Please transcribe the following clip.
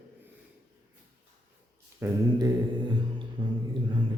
2 4 4.